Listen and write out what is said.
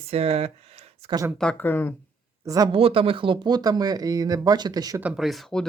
Скажімо так, заботами, хлопотами і не бачите, що там відбувається.